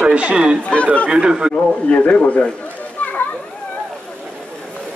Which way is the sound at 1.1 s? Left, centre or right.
Right.